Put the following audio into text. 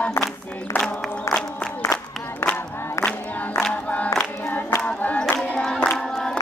Mi Señor. Alabaré, alabaré, alabaré, alabaré.